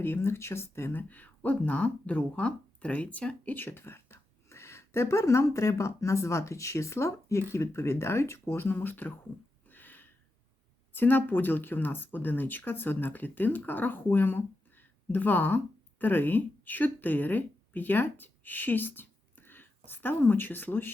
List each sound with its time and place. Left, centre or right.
0.0 s speech: left
1.0 s speech: left
9.6 s a sound: left
10.9 s speech: left